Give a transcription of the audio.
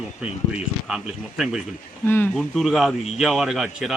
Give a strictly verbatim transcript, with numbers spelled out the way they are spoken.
మొత్తం ఎంక్వైరీ చేసుకుని, కాంప్లెక్స్ మొత్తం ఎంక్వైరీ చేసుకుని, గుంటూరు కాదు, విజయవాడ కాదు, చీరాల.